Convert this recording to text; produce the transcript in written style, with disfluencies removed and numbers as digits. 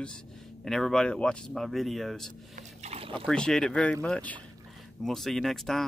And everybody that watches my videos. I appreciate it very much, and we'll see you next time.